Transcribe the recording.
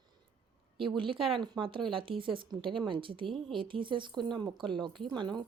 ఈ ఉల్లికారానికి మాత్రం ఇలా తీసేసుకుంటేనే మంచిది. ఈ తీసేసుకున్న ముక్కల్లోకి మనం